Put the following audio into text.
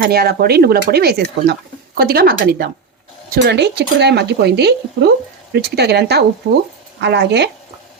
ధనియాల పొడి, నువ్వుల పొడి వేసేసుకుందాం. కొద్దిగా మగ్గనిద్దాం. చూడండి, చిక్కుడుకాయ మగ్గిపోయింది. ఇప్పుడు రుచికి తగినంత ఉప్పు, అలాగే